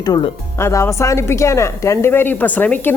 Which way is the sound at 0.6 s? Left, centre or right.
Left.